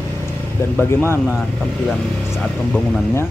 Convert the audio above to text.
Dan bagaimana tampilan saat pembangunannya?